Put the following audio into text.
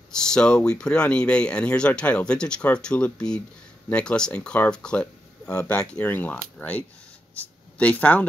So we put it on eBay, and here's our title: Vintage Carved Tulip Bead Necklace and Carved Clip Back Earring Lot, right? They found